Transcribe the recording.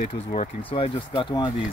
It was working, so I just got one of these.